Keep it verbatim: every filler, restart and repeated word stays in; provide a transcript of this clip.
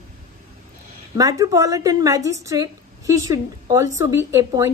Metropolitan Magistrate, he should also be appointed.